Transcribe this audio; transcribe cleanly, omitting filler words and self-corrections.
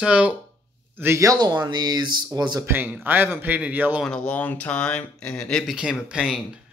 So the yellow on these was a pain. I haven't painted yellow in a long time, and it became a pain.